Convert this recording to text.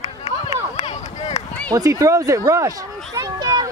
Once he throws it, rush.